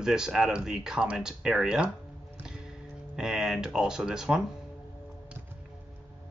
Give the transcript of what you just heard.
This out of the comment area, and also this one.